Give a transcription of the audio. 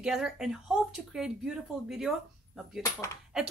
Together and hope to create beautiful video, not beautiful, at